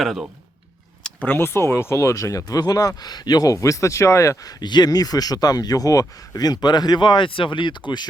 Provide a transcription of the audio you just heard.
Примусове охолодження двигуна, його вистачає. Є міфи, що там він перегрівається влітку, що